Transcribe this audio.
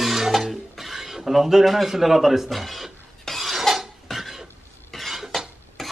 ہلاؤندے رہنا اس لگاتار اس طرح۔